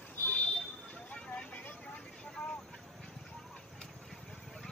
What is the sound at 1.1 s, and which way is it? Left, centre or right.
Vehicle, left.